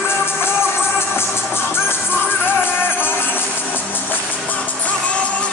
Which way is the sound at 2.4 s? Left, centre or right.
Left.